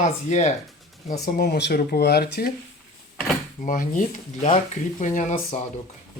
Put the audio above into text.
У нас є на самому шуруповерті магніт для кріплення насадок.